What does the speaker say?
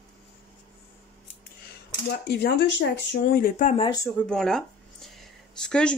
Moi, il vient de chez Action, il est pas mal ce ruban-là. Ce que je